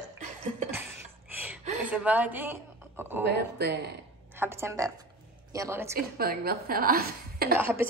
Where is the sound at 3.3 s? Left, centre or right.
Right.